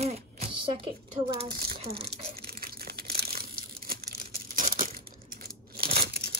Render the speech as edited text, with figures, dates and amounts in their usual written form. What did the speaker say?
Alright, second to last pack.